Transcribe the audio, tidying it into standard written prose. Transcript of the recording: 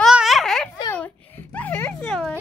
Oh, I heard someone. I heard someone.